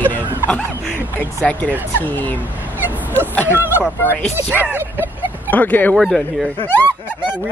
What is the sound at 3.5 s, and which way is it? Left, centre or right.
Speech, right.